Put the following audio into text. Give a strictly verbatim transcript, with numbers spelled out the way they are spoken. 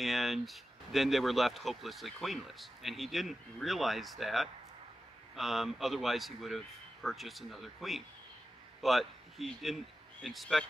And then they were left hopelessly queenless. And he didn't realize that. Um, otherwise, he would have purchased another queen. But he didn't inspect.